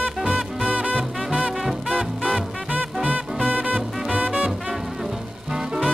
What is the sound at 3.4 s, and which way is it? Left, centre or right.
Music, right.